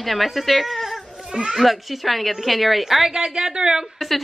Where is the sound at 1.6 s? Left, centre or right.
Centre.